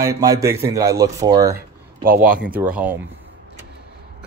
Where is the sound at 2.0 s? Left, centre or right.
Right.